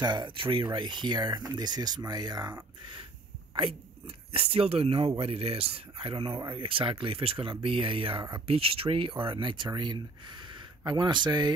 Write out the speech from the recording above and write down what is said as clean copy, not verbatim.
Tree right here. This is my I still don't know what it is. I don't know exactly if it's gonna be a peach tree or a nectarine. I want to say